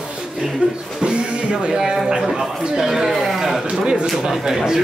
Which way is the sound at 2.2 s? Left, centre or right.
Centre.